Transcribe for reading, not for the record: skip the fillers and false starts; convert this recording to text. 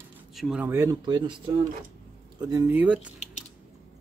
Znači moramo jednu po jednu stranu odljemljivati.